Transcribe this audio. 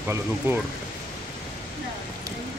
Kuala Lumpur.